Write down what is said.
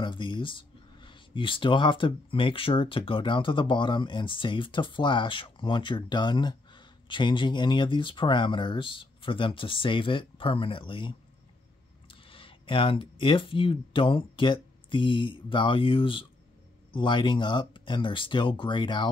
Of these. You still have to make sure to go down to the bottom and save to flash once you're done changing any of these parameters for them to save it permanently. And if you don't get the values lighting up and they're still grayed out,